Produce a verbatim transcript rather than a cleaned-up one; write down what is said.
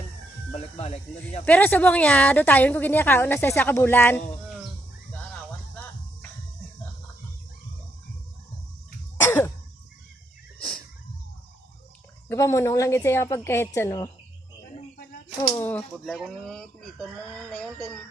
Balik-balik. Hindi niya. Pero subong niya, do tayon ko giniya kaon na sa isa ka bulan. Gapamunong lang gid siya pagkahit siya, no? Oo. Budlay ko ni piliton mo na yun kay.